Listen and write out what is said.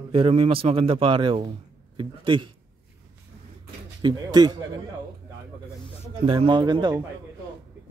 Pero may mas maganda pare oh. 50. 50. Dahil maganda oh.